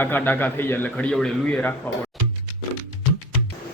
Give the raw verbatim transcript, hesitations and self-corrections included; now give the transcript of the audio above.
ડાઘા ડાઘા થઈ જાય એટલે ઘડીએ વડે લુએ રાખવા પડે.